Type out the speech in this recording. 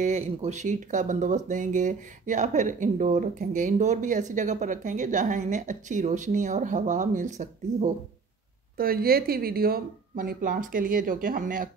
इनको शीट का बंदोबस्त देंगे या फिर इंडोर रखेंगे। इंडोर भी ऐसी जगह पर रखेंगे जहां इन्हें अच्छी रोशनी और हवा मिल सकती हो। तो ये थी video money plants के लिए जो कि हमने।